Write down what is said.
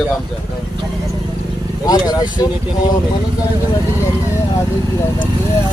आमच्या. तरी या राजकीय नेत्याने येऊ नये. मनोज जरांगे पाटील यांनी आदेश दिला होता की.